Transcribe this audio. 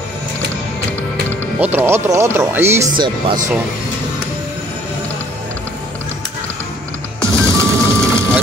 Otro, otro, otro. Ahí se pasó.